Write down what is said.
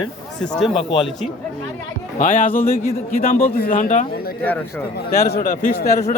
System বা quality. ভাই, আজল কি কি দাম বলতেছে ধানটা? 1300। 1300 টাকা ফিক্স, 1300।